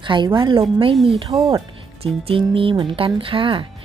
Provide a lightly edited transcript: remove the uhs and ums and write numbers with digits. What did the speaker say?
ใครว่าลมไม่มีโทษ จริงๆ มีเหมือนกันค่ะ